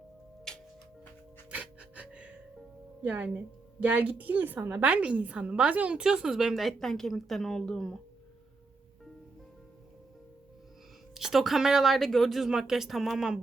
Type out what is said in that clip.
Yani gelgitli insanlar. Ben de insanım. Bazen unutuyorsunuz benim de etten kemikten olduğumu. İşte o kameralarda gördüğünüz makyaj tamamen.